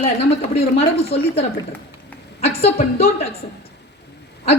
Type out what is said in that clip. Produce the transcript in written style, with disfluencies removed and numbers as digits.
நமக்கு அப்படி ஒரு மரபு சொல்லி தரப்பட்டது. Accept and don't accept.